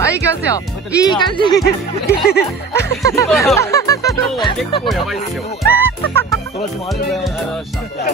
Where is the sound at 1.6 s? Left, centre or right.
Left.